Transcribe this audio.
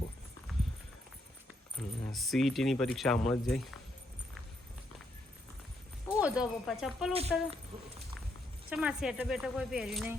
સીઈટીની પરીક્ષા હમણાં જ જઈ. હું હતો પપ્પા, ચપ્પલ હોતા ચમા સેટર બેટર કોઈ પહેર્યું નહીં.